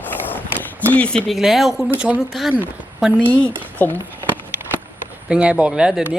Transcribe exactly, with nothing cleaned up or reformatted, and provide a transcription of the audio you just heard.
ยี่สิบอีกแล้วคุณผู้ชมทุกท่าน วันนี้ผม เป็นไงบอกแล้วเดี๋ยวนี้